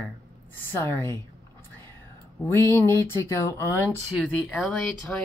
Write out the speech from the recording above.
Sorry. We need to go on to the LA Times.